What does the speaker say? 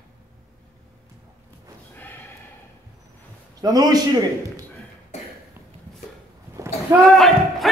下の後ろへ。はい。